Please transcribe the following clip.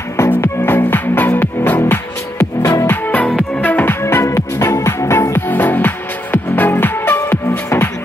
(no speech)